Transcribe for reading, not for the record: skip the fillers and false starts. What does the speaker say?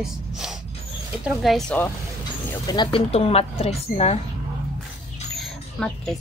Ito guys, oh. I-open natin tong mattress na. Mattress.